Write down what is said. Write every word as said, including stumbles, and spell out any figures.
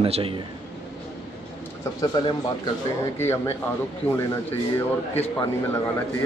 चाहिए। सबसे पहले हम बात करते हैं कि हमें आर ओ क्यों लेना चाहिए और किस पानी में लगाना चाहिए।